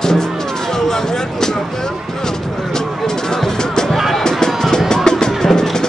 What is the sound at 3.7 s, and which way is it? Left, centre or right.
Music, centre.